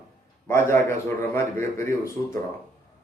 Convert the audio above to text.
பாஜக சொல்ற மாதிரி மிகப்பெரிய ஒரு சூத்திரம்.